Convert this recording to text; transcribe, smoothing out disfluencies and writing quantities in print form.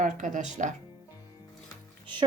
Arkadaşlar.